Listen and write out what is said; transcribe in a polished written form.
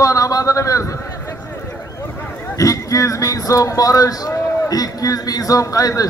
Omadini bersin. 200 ming so'm borish, 200 ming so'm qaytish.